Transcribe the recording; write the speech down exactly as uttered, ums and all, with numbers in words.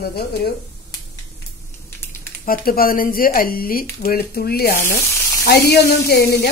ഒരു പത്ത് പതിനഞ്ച് അല്ലി വെളുത്തുള്ളിയാണ്. അരിയൊന്നും ചെയ്യുന്നില്ല.